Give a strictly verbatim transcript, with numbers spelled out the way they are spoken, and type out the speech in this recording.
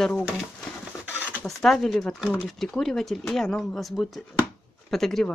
Дорогу. Поставили, воткнули в прикуриватель, и оно у вас будет подогревать.